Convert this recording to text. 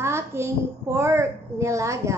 Aking pork nilaga.